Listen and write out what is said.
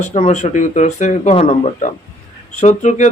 10 নম্বর সঠিক উত্তর হচ্ছে গ নম্বরটা। শত্রুকে।